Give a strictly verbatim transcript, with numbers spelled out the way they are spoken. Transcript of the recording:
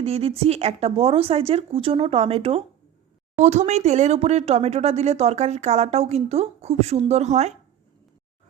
দিয়ে দিচ্ছি একটা বড় সাইজের কুচনো টমেটো। প্রথমেই তেলের ওপরে টমেটোটা দিলে তরকারির কালারটাও কিন্তু খুব সুন্দর হয়।